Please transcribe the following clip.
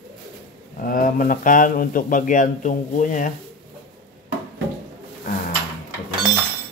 Menekan untuk bagian tungkunya ya. Nah, seperti ini.